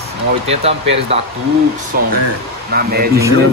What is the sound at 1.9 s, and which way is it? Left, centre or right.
Speech, right.